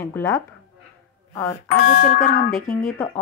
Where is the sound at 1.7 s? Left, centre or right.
Left.